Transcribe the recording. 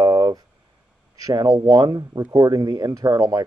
Of channel 1 recording the internal